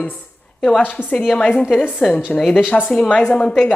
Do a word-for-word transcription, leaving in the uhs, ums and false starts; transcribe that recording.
eu acho que seria mais interessante, né? E deixasse ele mais amanteigado.